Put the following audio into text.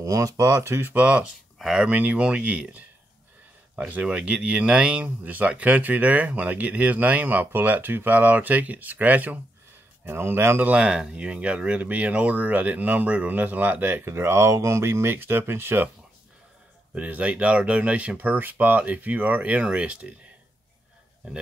One spot, two spots, however many you want to get. Like I said, when I get to your name, just like Kuntry there, when I get his name, I'll pull out two $5 tickets, scratch them, and on down the line. You ain't got to really be in order. I didn't number it or nothing like that because they're all going to be mixed up and shuffled. But it's $8 donation per spot if you are interested. And